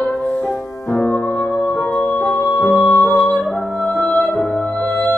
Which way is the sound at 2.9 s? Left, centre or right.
Centre.